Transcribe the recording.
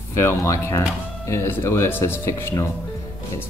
Film I can. Although it says fictional, it's